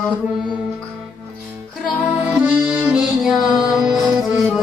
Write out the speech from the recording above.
Рук. Храни меня, звезда.